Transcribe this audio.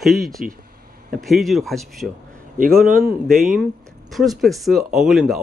베이지로 가십시오. 이거는 name 프로스펙스 어글리입니다.